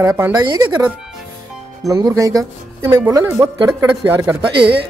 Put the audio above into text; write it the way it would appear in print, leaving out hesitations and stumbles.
रहा है पांडा, ये क्या कर रहा था लंगूर कहीं का। ये मैं बोला ना बहुत कड़क कड़क प्यार करता है।